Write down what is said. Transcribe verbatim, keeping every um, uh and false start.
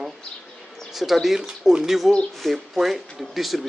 C'est-à-dire au niveau des points de distribution.